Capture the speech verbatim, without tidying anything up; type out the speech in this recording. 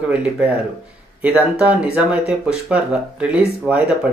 వెళ్ళిపోయారు. ఇదంతా నిజమైతే పుష్ప రిలీజ్ వాయిదా పడింది.